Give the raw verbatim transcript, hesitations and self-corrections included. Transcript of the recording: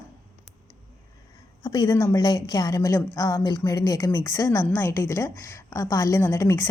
അപ്പോൾ ഇത് നമ്മളുടെ ക്യാരമലും മിൽക്ക് മെയ്ഡിന്റെയൊക്കെ മിക്സ് നന്നായിട്ട് ഇതിൽ പാലിൽ നന്നായിട്ട് മിക്സ്.